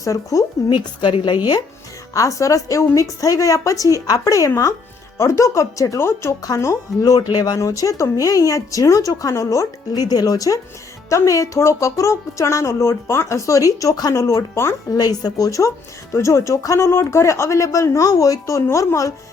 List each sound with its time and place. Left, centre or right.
0.0 s a woman's voice: left
0.7 s speech: left
2.1 s a woman's voice: left
6.0 s speech: left
6.4 s a woman's voice: left
7.0 s a woman's voice: left
9.9 s a woman's voice: left
14.9 s a woman's voice: left